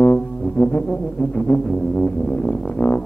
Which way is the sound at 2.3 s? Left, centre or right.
Left.